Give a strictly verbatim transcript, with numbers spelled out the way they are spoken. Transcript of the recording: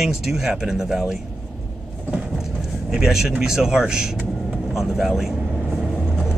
Things do happen in the valley. Maybe I shouldn't be so harsh on the valley.